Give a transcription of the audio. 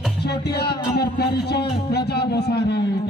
ଛୋଟିଆ ଆମର ପରିଚୟ ପ୍ରଜା ବସାର।